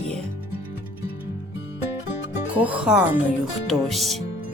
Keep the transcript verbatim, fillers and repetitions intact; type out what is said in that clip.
Коханою хтось.